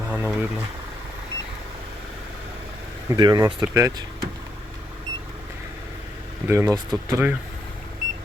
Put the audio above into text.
Погано видно. 95. 93.